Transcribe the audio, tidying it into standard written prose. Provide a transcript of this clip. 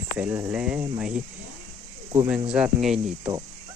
Fel hle mai. Kum engzat nge nih tawh?